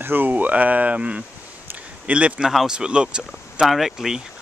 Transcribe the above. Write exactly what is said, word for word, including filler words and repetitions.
Who um, he lived in a house that looked directly.